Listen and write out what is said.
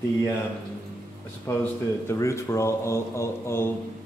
I suppose the roots were all.